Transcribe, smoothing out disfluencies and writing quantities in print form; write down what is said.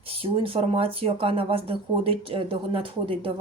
Всю інформацію, яка на вас надходить до